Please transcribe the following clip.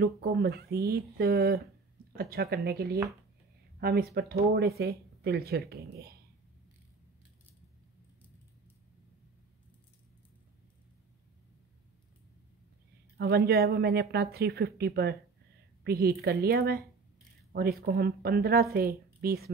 Look को मज़ीद अच्छा करने के लिए हम इस पर थोड़े से तिल छिड़केंगे। ओवन जो है वो मैंने अपना 350 पर प्रीहीट कर लिया हुआ है और इसको हम 15 से 20।